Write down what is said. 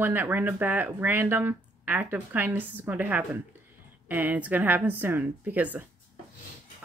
When that random act of kindness is going to happen. And it's going to happen soon because